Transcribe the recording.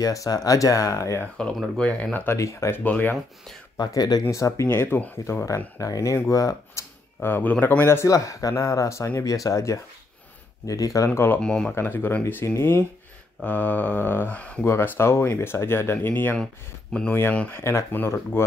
Biasa aja ya. Kalau menurut gue yang enak tadi rice bowl yang pakai daging sapinya itu keren. Nah, ini gue belum rekomendasi lah karena rasanya biasa aja. Jadi kalian kalau mau makan nasi goreng di sini, gue kasih tahu ini biasa aja, dan ini yang menu yang enak menurut gue.